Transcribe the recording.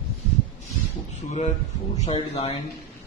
खूबसूरत four side design.